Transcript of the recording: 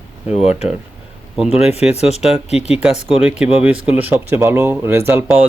Water. বন্ধুরা, এই face ওয়াশটা কী কী কাজ করে, কীভাবে ইউজ করলে সবচেয়ে ভালো রেজাল্ট পাওয়া।